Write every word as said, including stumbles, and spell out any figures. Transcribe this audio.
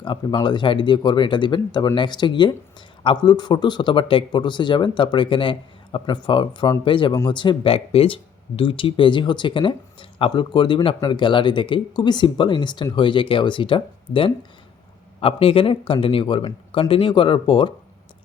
আপনি বাংলাদেশ আইডি দিয়ে করবেন, এটা দিবেন। তারপর নেক্সটে গিয়ে আপলোড ফটোস অথবা টেক ফটোসে যাবেন। তারপর এখানে আপনার ফ্রন্ট পেজ এবং হচ্ছে ব্যাক পেজ, দুইটি পেজই হচ্ছে এখানে আপলোড করে দিবেন আপনার গ্যালারি থেকেই। খুবই সিম্পল, ইনস্ট্যান্ট হয়ে যায় কেওয়াইসিটা। দেন আপনি এখানে কন্টিনিউ করবেন। কন্টিনিউ করার পর।